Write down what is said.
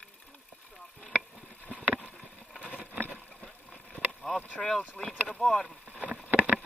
All trails lead to the bottom.